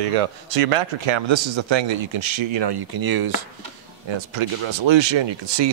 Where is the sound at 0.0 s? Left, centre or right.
Right.